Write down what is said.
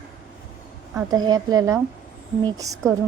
आता हे आपल्याला मिक्स करून.